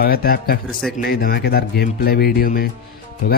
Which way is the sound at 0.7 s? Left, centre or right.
Centre.